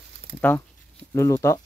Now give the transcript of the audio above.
Ito, luluto.